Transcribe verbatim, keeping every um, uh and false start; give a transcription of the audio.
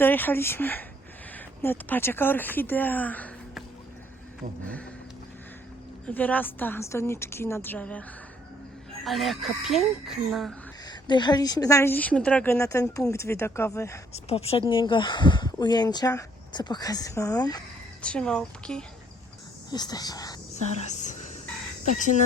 Dojechaliśmy nad patrz, jaka orchidea. Wyrasta z doniczki na drzewie. Ale jaka piękna. Dojechaliśmy, znaleźliśmy drogę na ten punkt widokowy z poprzedniego ujęcia, co pokazywałam. Trzy małpki. Jesteśmy. Zaraz. Tak się.